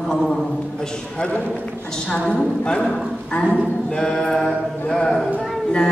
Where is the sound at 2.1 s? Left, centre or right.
Left.